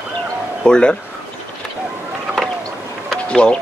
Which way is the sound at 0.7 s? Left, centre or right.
Centre.